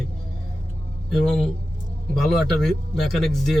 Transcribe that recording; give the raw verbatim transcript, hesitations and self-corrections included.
এবং ভালো একটা মেকানিক্স দিয়ে।